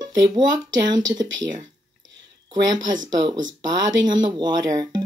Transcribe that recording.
They walked down to the pier. Grandpa's boat was bobbing on the water.